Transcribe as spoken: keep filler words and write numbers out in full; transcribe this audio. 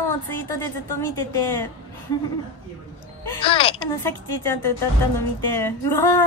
をツイートでずっと見てて、はい。あのさきちーちゃんと歌ったの見て、うわ。